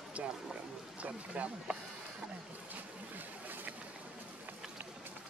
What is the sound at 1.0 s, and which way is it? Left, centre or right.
Speech, right.